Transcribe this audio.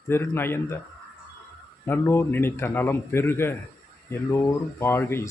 தெருநயந்த நல்லோர் நினைத்த நலம் பெறுக. எல்லோரும் வாழ்க.